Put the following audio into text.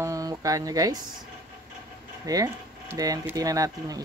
Mukha niya, guys. There. Then, titingnan natin yung